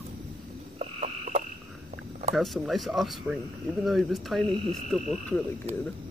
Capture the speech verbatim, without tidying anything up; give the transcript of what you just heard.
Has some nice offspring. Even though he was tiny, he still looked really good.